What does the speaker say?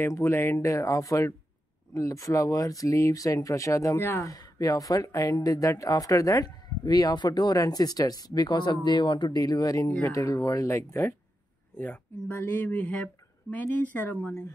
Temple and offer flowers, leaves and prasadam. We offer, and that after that we offer to our ancestors because of they want to deliver in material world like that. Yeah. In Bali we have many ceremony.